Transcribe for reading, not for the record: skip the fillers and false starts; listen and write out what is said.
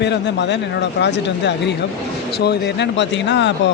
பேர் வந்து மதன். என்னோடய ப்ராஜெக்ட் வந்து அக்ரிஹப். ஸோ இது என்னென்னு பார்த்தீங்கன்னா, இப்போ